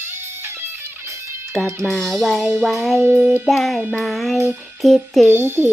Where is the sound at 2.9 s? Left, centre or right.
Right.